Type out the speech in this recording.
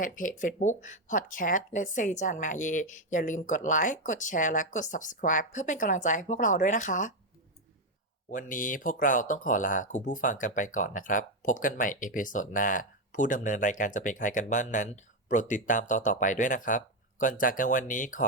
นเพจ Facebook Podcast Let's Say จานมาเย อย่าลืมกดไลค์ กดแชร์ และกด Subscribe เพื่อเป็นกำลังใจให้พวกเราด้วยนะคะ วันนี้พวกเราต้องขอลาคุณผู้ฟังกันไปก่อนนะครับ พบกันใหม่ episode หน้า ผู้ดำเนินรายการจะเป็นใครกันบ้างนั้น โปรดติดตามตอนต่อไปด้วยนะครับ ก่อนจากกันวันนี้ขอ